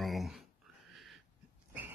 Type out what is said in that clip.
Wrong.